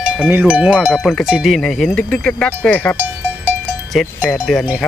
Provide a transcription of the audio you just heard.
ถ้ามีลูกงัวกับเพิ่นก็สิดิ้นให้เห็นดึกๆดักๆเลยครับ7-8 เดือนนี่ครับ